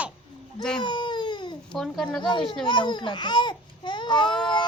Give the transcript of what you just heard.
जय मग. फोन कर ना का वैष्णवीला उठला तर.